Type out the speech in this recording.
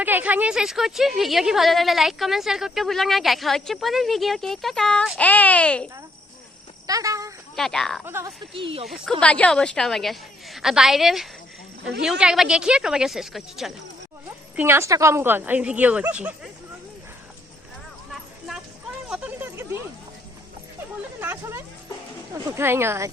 এখানেই শেষ করছি। ভিডিওটি ভালো লাগলে like, comment, share করতে ভুলো না। দেখা হচ্ছে পরের ভিডিওতে। টাটা। এই টাটা। টাটা। কি অবস্থা, খুব বাজে অবস্থা আমাদের। আর বাইরের ভিউটা একবার দেখিয়ে তোমাকে শেষ করছি। চলো, তুই নাচটা কম কর, আমি ভিডিও করছি। নাচ করার মতনই তো আজকে দিন। বললো যে নাচ হবে। কোথায় নাচ?